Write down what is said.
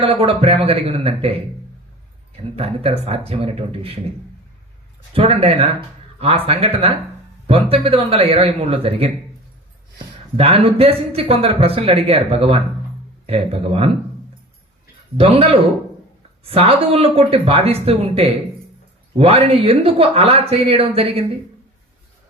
కూడా ప్రేమ కలిగి ఉందంటే ఎంత అనితర సాధ్యమైనటువంటి విషయం ఇది. చూడండి, ఆయన ఆ సంఘటన 1923లో జరిగింది. దాన్ని ఉద్దేశించి కొందరు ప్రశ్నలు అడిగారు భగవాన్. ఏ భగవాన్, దొంగలు సాధువులను కొట్టి బాధిస్తూ ఉంటే వారిని ఎందుకు అలా చేయనీయడం జరిగింది?